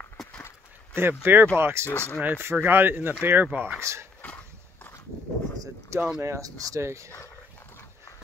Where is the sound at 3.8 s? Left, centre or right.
Right.